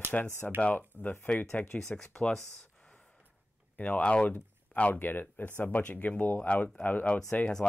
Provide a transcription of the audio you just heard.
Fence about the FeiyuTech G6 Plus, you know, I would get it. It's a budget gimbal. I would say it has a lot.